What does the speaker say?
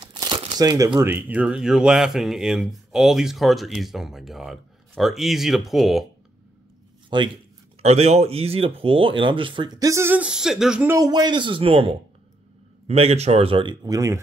Saying that, Rudy, you're laughing and all these cards are easy. Oh my God. Are easy to pull. Like, are they all easy to pull? And I'm just freaking. This is insane. There's no way this is normal. Mega Charizard. We don't even